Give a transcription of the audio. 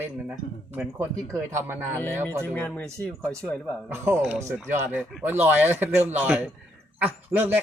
ล่นนะเหมือนคนที่เคยทำมานานแล้วพอดู มีทีมงานมืออาชีพคอยช่วยหรือเปล่า โอ้โหสุดยอดเลยว่าลอยเริ่มลอยอ่ะเริ่มแรก